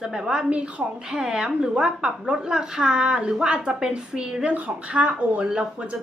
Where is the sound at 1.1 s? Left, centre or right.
Centre.